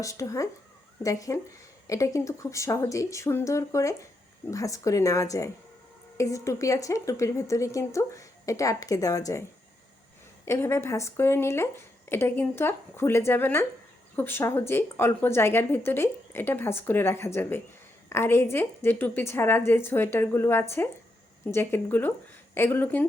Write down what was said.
কষ্ট হয়। দেখেন, এটা কিন্তু খুব সহজেই সুন্দর করে ভাঁজ করে নেওয়া যায়। এই যে টুপি আছে, টুপির ভেতরে কিন্তু এটা আটকে দেওয়া যায়। এভাবে ভাঁজ করে নিলে এটা কিন্তু আর খুলে যাবে না, খুব সহজেই অল্প জায়গার ভেতরেই এটা ভাঁজ করে রাখা যাবে। আর এই যে টুপি ছাড়া যে সোয়েটারগুলো আছে, জ্যাকেটগুলো, এগুলো কিন্তু।